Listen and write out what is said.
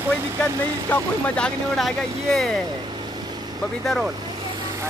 कोई दिक्कत नहीं, इसका कोई मजाक नहीं उड़ाएगा। ये पपीता रोल।